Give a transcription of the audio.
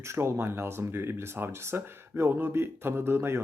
Güçlü olman lazım diyor iblis avcısı ve onu bir tanıdığına